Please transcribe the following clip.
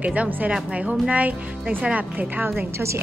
Cái dòng xe đạp ngày hôm nay, dành xe đạp thể thao dành cho chị.